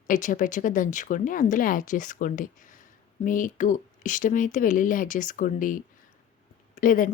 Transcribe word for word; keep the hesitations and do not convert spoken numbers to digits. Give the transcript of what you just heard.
ఎచ్చపెచ్చగా దంచుకోండి, అందులో యాడ్ చేసుకోండి. మీకు ఇష్టమైతే వెల్లుల్లి యాడ్ చేసుకోండి, లేదంటే.